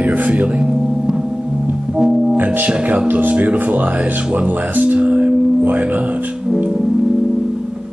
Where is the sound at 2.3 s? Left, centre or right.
Right.